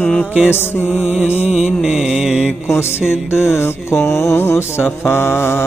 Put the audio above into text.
उनके सीने को सिद्क़ व सफ़ा।